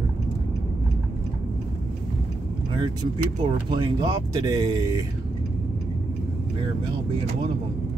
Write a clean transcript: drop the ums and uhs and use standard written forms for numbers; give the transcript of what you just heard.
I heard some people were playing golf today. Mayor Mel being one of them.